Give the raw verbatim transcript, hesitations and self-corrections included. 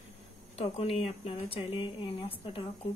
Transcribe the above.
তখনই আপনারা চাইলে এই নাস্তাটা খুব।